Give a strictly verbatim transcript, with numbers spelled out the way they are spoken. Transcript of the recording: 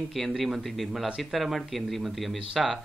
केंद्रीय मंत्री निर्मला सीतारमण, केंद्रीय मंत्री अमित शाह।